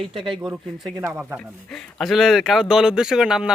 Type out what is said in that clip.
এই টাকায় গরু কিনছে কিনা আমার জানা নেই। আসলে কারো দল উদ্দেশ্য করে নাম না।